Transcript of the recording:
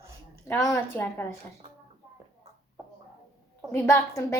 Yalan atıyor arkadaşlar. Bir baktım.